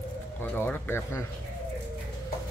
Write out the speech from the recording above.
Hoa đỏ rất đẹp ha.